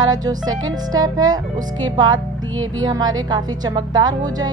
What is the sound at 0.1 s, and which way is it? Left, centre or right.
Speech, centre.